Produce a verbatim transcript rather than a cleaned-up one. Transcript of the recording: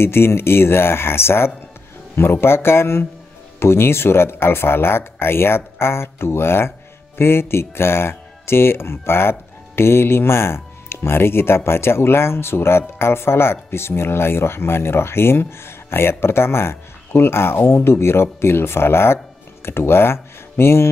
Idza hasad merupakan bunyi surat Al-Falaq ayat A dua, B tiga, C empat, D lima. Mari kita baca ulang surat Al-Falaq. Bismillahirrahmanirrahim. Ayat pertama, Qul a'udzu birabbil falaq. Kedua, min.